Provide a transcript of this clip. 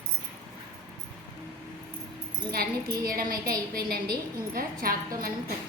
ఇంకా అన్నీ తీయడం అయితే అయిపోయిందండి. ఇంకా చాక్తో మనం కట్.